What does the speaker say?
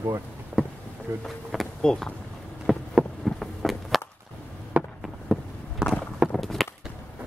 Boy. Good. Pulls.